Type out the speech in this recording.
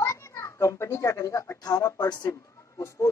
Company क्या करेगा, 18% उसको।